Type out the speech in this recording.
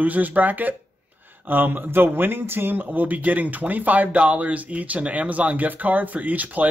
Losers bracket. The winning team will be getting $25 each in an Amazon gift card for each player.